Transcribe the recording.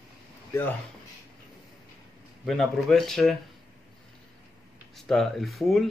Ya. Buen aproveche. Está el full.